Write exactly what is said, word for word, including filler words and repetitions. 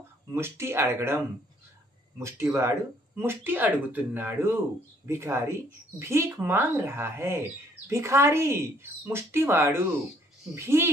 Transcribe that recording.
ముష్టి అడగడం. ముష్టివాడు ముష్టి అడుగుతున్నాడు. భిఖారి భీఖ్ మాంగ్ రహా హై. భిఖారి ముష్టివాడు, భీ.